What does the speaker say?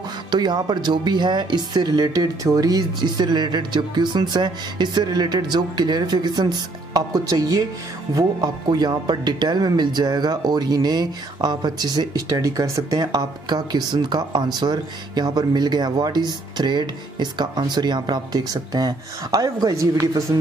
तो यहाँ पर जो भी है इससे रिलेटेड थ्योरीज, इससे रिलेटेड जो क्वेश्चंस हैं, इससे रिलेटेड जो क्लेरिफिकेशंस आपको चाहिए वो आपको यहाँ पर डिटेल में मिल जाएगा और इन्हें आप अच्छे से स्टडी कर सकते हैं। आपका क्वेश्चन का आंसर यहाँ पर मिल गया। What is thread, इसका आंसर यहाँ पर आप देख सकते हैं। I hope guys ये वीडियो पसंद।